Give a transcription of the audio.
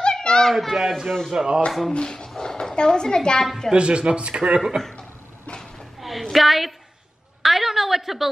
Oh, dad jokes are awesome. That wasn't a dad joke. There's just no screw. Guys, I don't know what to believe.